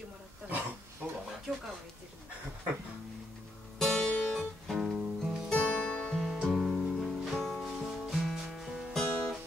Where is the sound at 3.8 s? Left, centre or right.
Centre.